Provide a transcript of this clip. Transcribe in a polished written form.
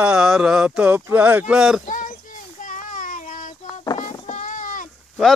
Kara topraklar. Dolsun kara topraklar.